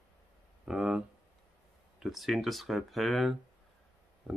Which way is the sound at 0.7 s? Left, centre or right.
Centre.